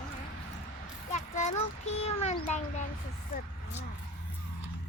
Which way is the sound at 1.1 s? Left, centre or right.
Centre.